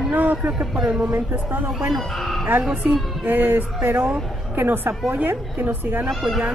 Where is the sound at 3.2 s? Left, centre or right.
Right.